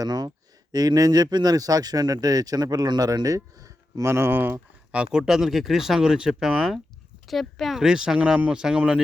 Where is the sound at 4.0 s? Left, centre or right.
Right.